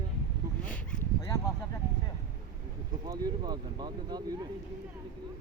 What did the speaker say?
Hocam pas yapacak kimse yok. Topu al yürü bazen. Bazen al yürü.